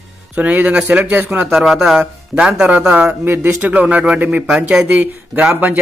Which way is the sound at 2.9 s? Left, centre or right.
Right.